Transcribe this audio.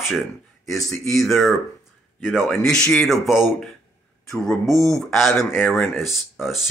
Option is to either, initiate a vote to remove Adam Aron as